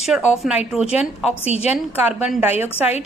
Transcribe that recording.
Of nitrogen, oxygen, carbon dioxide.